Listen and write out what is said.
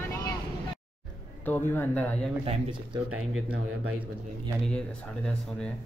तो अभी मैं अंदर आ गया, अभी टाइम देख सकते हो, टाइम कितना हो गया, 22 बज गए, यानी कि 10:30 हो रहे हैं।